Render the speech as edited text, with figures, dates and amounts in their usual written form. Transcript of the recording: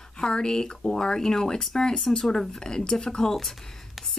Heartache or, you know, experience some sort of difficult